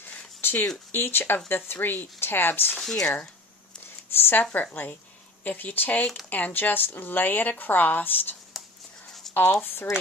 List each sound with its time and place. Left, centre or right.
0.0 s a sound: left
0.9 s speech: left
2.8 s speech: centre
4.1 s speech: left
4.4 s a woman's voice: left
9.5 s speech: left